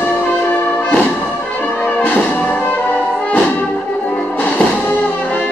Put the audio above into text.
(no speech)